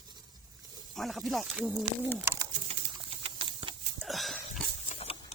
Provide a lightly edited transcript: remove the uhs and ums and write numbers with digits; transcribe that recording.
มาแล้วครับพี่น้อง โอ้โห